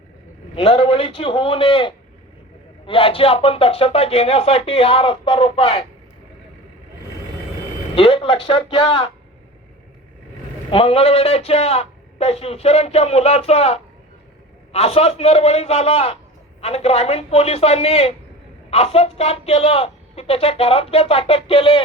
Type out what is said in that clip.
नरबळीची होऊ नये याची आपण दक्षता घेण्यासाठी हा रस्ता रोको आहे. एक लक्षात घ्या, मंगळवेढ्याच्या त्या शिवशरणच्या मुलाचा असाच नरबळी झाला आणि ग्रामीण पोलिसांनी असंच काम केलं की त्याच्या घरातलेच अटक केले.